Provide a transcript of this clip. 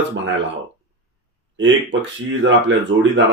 म्हणायला हवं. एक पक्षी जर आपल्या जोडीदारा.